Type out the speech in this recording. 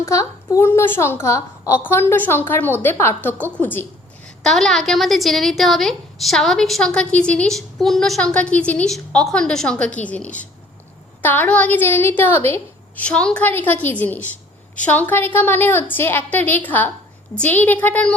সংখ্যা, পূর্ণ সংখ্যা, অখণ্ড সংখ্যার মধ্যে পার্থক্য খুঁজি। তাহলে আগে আমাদের জেনে নিতে হবে স্বাভাবিক সংখ্যা কী জিনিস, পূর্ণ সংখ্যা কী জিনিস, অখণ্ড সংখ্যা কী জিনিস। তারও আগে জেনে নিতে হবে সংখ্যা রেখা কী জিনিস। সংখ্যা রেখা মানে হচ্ছে একটা রেখা, যেই রেখাটার